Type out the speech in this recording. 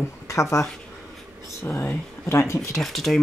cover. So I don't think you'd have to do